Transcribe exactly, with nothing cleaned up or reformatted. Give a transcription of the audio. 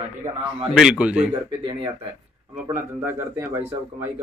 ठीक है ना, हमारे कोई बिल्कुल जी। घर पे देने आता है, हम अपना धंधा करते हैं भाई साहब, कमाई।